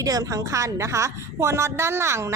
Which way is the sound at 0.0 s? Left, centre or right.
Right.